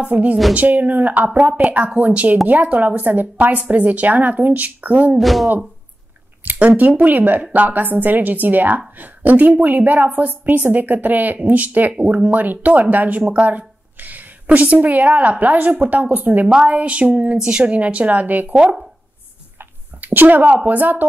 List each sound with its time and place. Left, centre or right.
0.0 s a woman's voice: right
5.2 s speech: centre
6.4 s a sound: right
7.0 s a woman's voice: right
16.4 s a woman's voice: right
17.6 s a woman's voice: right
19.6 s speech: right